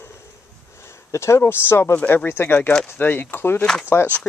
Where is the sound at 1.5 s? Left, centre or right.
Left.